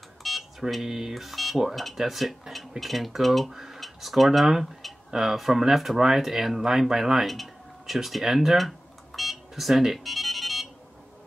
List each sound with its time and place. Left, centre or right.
0.2 s speech: centre
9.9 s music: centre